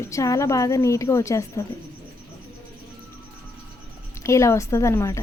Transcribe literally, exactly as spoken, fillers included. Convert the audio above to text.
చాలా బాగా నీట్గా వచ్చేస్తుంది. ఇలా వస్తుంది అనమాట.